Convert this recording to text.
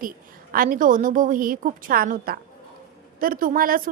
आणि तो अनुभवही खूप छान होता. तर तुम्हाला.